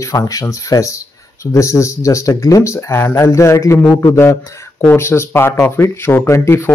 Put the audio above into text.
Functions Fest. So this is just a glimpse, and I'll directly move to the courses part of it. So 24